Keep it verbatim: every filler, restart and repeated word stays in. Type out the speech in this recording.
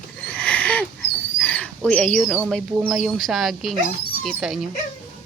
Uy, ayun oh, may bunga yung saging oh. Kita nyo.